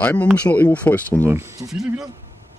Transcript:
Einmal muss noch irgendwo Feuer drin sein. Zu viele wieder?